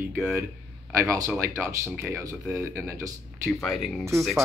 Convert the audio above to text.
Good. I've also like dodged some KOs with it, and then just 2 fighting, 6